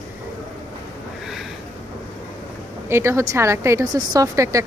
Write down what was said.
এটা হচ্ছে আর একটা, এটা হচ্ছে সফট একটা।